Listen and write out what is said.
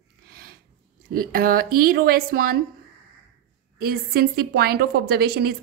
E rho S1 is, since the point of observation is